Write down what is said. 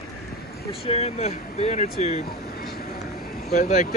We're sharing the inner tube. But like